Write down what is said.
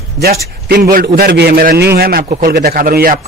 Just 3 bolt उधर भी है, मेरा न्यू है, मैं आपको खोल के दिखा दे रहा हूँ। ये आपका।